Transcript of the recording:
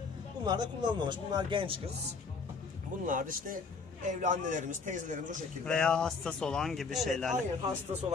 Bunlar da kullanılmamış. Bunlar genç kız. Bunlar da işte evli annelerimiz, teyzelerimiz o şekilde. Veya hastası olan gibi şeylerle. Evet, aynen hastası olan.